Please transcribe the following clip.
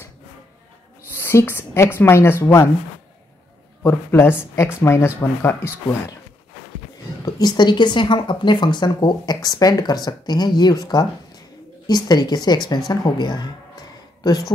6x minus 1 और plus x minus 1 का square. तो इस तरीके से हम अपने फंक्शन को एक्सपेंड कर सकते हैं। ये उसका इस तरीके से एक्सपेंशन हो गया है। तो।